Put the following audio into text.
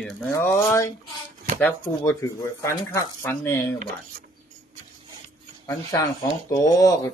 แม่เอ้ย จับคู่บ่ถืกเว้ย ฝันคักฝันแน่บาด ฝันช้างสองตัวก็